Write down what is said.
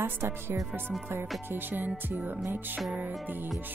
Last step here for some clarification to make sure the